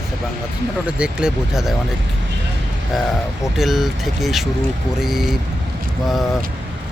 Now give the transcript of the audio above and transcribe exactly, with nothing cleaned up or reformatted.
বাংলাদেশ মোটামুটি দেখলে বোঝা যায় অনেক হোটেল থেকে শুরু করে।